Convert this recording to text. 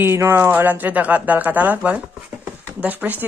I no l'han tret del catàleg, vale? Després.